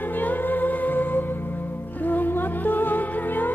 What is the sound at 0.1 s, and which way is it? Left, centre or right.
Music, left.